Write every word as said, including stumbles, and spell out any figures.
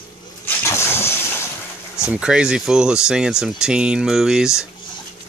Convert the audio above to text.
Some crazy fool who's singing some teen movies.